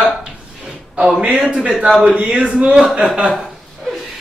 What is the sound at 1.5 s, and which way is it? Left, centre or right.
Speech, right.